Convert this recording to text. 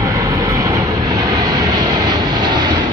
(no speech)